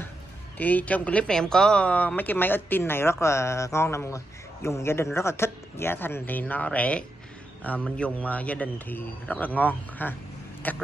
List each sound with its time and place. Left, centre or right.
0.6 s a man's voice: centre